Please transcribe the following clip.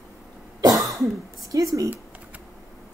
Excuse me.